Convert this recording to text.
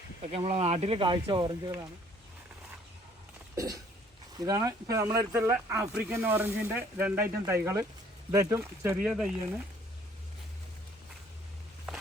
ഇതൊക്കെ നമ്മളെ നാട്ടിൽ കായ്ച്ച ഓറഞ്ചുകളാണ്. ഇതാണ് ഇപ്പോൾ നമ്മളെ അടുത്തുള്ള ആഫ്രിക്കൻ ഓറഞ്ചിന്റെ രണ്ടൈറ്റം തൈകൾ. ഇതേറ്റവും ചെറിയ തൈയാണ്.